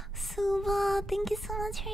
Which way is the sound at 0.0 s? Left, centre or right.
Centre.